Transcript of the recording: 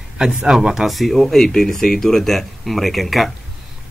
Addis Ababa, taasi oo ay beenisay dowladda Maraykanka.